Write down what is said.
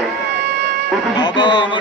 বাবা।